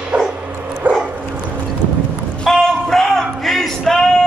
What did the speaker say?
Ao franquista!